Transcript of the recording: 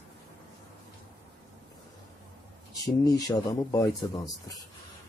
Çinli iş adamı ByteDance'tır.